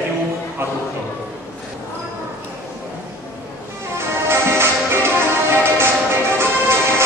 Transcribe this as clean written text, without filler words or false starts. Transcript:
Yu a tutto.